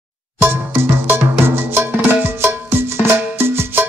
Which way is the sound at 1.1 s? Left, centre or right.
Right.